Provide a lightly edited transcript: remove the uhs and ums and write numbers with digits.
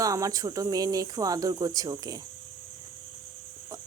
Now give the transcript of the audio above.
আমার ছোট মেয়ে নিয়ে খুব আদর করছে ওকে।